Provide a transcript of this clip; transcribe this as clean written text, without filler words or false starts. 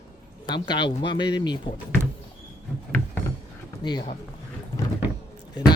น้ำกาวผมว่าไม่ได้มีผล นี่ครับ ใช้ได้